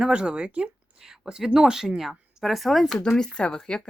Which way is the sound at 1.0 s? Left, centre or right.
Centre.